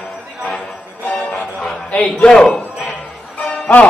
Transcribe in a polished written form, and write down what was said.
哎呦，啊。